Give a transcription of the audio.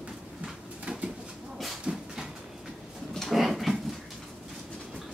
え？